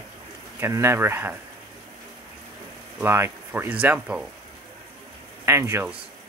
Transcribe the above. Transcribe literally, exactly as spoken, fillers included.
can never have. Like, for example, angels.